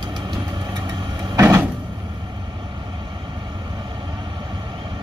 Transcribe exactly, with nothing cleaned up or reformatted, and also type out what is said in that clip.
(no speech)